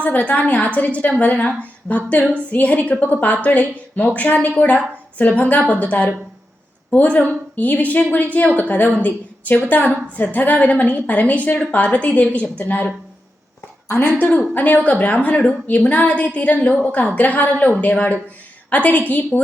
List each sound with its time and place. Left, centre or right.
0.0 s a woman's voice: left
13.8 s speech: left
14.2 s a woman's voice: left